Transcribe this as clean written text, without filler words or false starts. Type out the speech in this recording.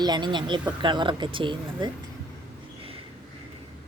ഞങ്ങളിപ്പോൾ കളറൊക്കെ ചെയ്യുന്നത്.